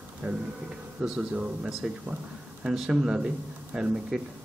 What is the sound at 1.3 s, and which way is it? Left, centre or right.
Speech, right.